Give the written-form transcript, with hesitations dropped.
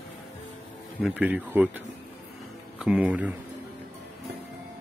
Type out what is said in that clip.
На переход к морю.